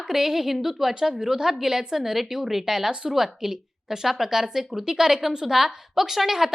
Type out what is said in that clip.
ठाकरे हे हिंदुत्वाच्या विरोधात गेल्याचं नरेटिव्ह रेटायला सुरुवात केली. तशा प्रकारचे कृती कार्यक्रम सुद्धा पक्षाने हातात.